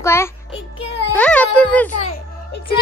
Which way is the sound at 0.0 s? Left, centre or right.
Centre.